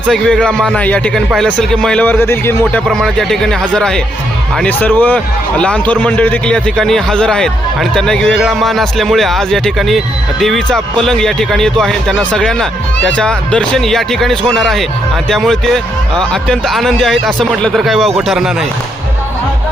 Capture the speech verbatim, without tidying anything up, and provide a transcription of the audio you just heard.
एक वेगळा मान आहे. या ठिकाणी पाहिलं असेल की महिला वर्ग देखील मोठ्या प्रमाणात या ठिकाणी हजर आहे आणि सर्व लहान थोर मंडळी देखील या ठिकाणी हजर आहेत आणि त्यांना एक वेगळा मान असल्यामुळे आज या ठिकाणी देवीचा पलंग या ठिकाणी येतो आहे आणि त्यांना सगळ्यांना त्याच्या दर्शन या ठिकाणीच होणार आहे आणि त्यामुळे ते अ, अत्यंत आनंदी आहेत असं म्हटलं तर काही वावगं ठरणार नाही.